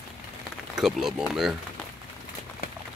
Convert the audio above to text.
A couple of them on there.